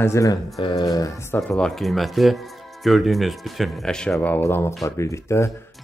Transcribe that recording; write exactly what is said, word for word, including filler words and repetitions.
Mənzilin e, start olaraq qiyməti gördüyünüz bütün əşya və avadanlıqla birlikdə.